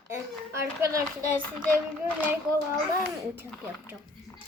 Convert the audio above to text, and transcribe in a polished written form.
Arkadaşlar, size bir Legolardan uçak yapacağım.